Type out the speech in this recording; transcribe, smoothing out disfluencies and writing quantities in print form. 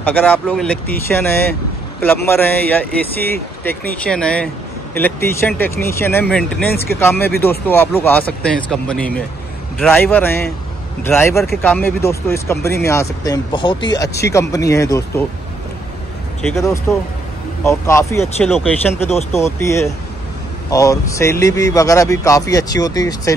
अगर आप लोग इलेक्ट्रीशियन हैं, प्लम्बर हैं या एसी टेक्नीशियन हैं, इलेक्ट्रीशियन टेक्नीशियन है, मेंटेनेंस के काम में भी दोस्तों आप लोग आ सकते हैं इस कंपनी में। ड्राइवर हैं, ड्राइवर के काम में भी दोस्तों इस कंपनी में आ सकते हैं। बहुत ही अच्छी कंपनी है दोस्तों, ठीक है दोस्तों। और काफ़ी अच्छे लोकेशन पे दोस्तों होती है और सैलरी भी वगैरह भी काफ़ी अच्छी होती है।